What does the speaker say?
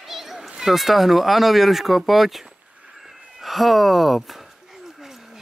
Roztáhnu. Ano, Věruško, pojď. Hop.